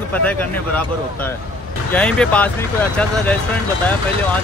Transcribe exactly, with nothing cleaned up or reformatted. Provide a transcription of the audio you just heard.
फतेह करने बराबर होता है। यहीं पे पास में कोई अच्छा सा रेस्टोरेंट बताया, पहले वहाँ।